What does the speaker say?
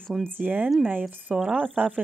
مزيان معايا في الصورة. صافي.